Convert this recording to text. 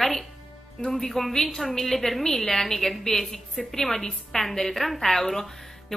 Magari non vi convince al 1000 per 1000 la Naked Basics e prima di spendere 30 euro ne